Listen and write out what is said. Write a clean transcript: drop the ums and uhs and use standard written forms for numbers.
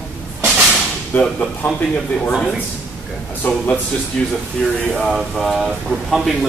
The pumping of the organs. Okay. So let's just use a theory of we're pumping.